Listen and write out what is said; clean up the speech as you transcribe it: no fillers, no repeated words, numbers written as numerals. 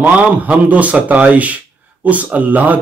तमाम हम्दो सताइश उस अल्लाह।